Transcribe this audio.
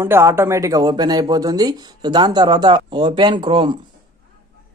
అంటే ఆటోమేటిక్గా ఓపెన్ అయిపోతుంది. సో దాని తర్వాత ఓపెన్ క్రోమ్.